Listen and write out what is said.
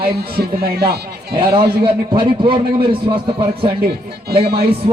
చేయండి నాయనా. అయా రాజు గారిని పరిపూర్ణంగా మీరు స్వస్థపరచండి. అలాగే మా.